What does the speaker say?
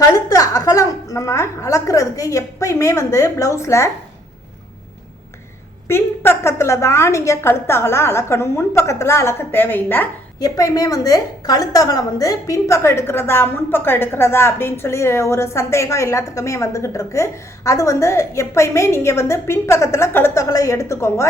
கழுத்து அகலம் நம்ம அளக்கிறதுக்கு எப்பயுமே வந்து ப்ளவுஸில் பின்பக்கத்தில் தான் நீங்கள் கழுத்து அகலம் அளக்கணும், முன்பக்கத்தில் அளக்க தேவையில்லை. எப்பயுமே வந்து கழுத்தகலம் வந்து பின்பக்கம் எடுக்கிறதா முன்பக்கம் எடுக்கிறதா அப்படின்னு சொல்லி ஒரு சந்தேகம் எல்லாத்துக்குமே வந்துக்கிட்டு இருக்கு. அது வந்து எப்பயுமே நீங்கள் வந்து பின்பக்கத்தில் கழுத்தகலம் எடுத்துக்கோங்க.